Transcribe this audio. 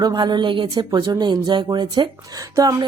ভালো লেগেছে, প্রচণ্ড এনজয় করেছে। তো আমরা।